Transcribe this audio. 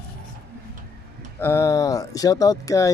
Shout out kay